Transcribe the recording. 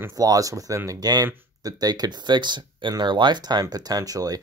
Flaws within the game that they could fix in their lifetime potentially.